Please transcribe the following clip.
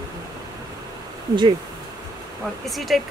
जी। और इसी टाइप।